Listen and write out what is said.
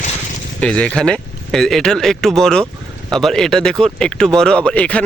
এই যে এখানে এটা একটু বড়, আবার এটা দেখুন একটু বড়, আবার এখানে।